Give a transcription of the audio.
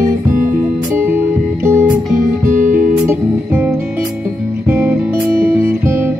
(no speech)